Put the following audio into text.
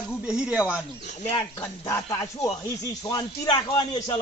બેહી રહેવાનું. એટલે આ ગંધા તા શું અહીં શાંતિ રાખવાની હશે.